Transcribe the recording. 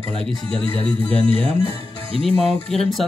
Apalagi si Jali-Jali juga nih ya. Ini mau kirim salam.